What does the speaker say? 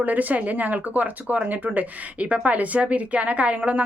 ഉള്ളൊരു ശല്യം ഞങ്ങൾക്ക് കുറച്ച് കുറഞ്ഞിട്ടുണ്ട്. ഇപ്പം പലിശ പിരിക്കാനോ കാര്യങ്ങളൊന്നും.